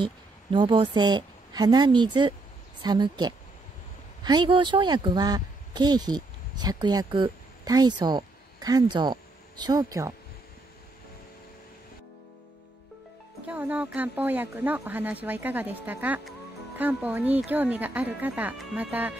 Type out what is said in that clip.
のぼせ、鼻水、寒気。配合生薬は、桂皮、芍薬、大棗、甘草、生姜。今日の漢方薬のお話はいかがでしたか？漢方に興味がある方、また